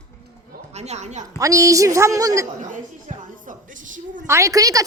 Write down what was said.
아니야, 아니야. 아니, 23분. 4시 시작 안 했어. 아니, 그니까.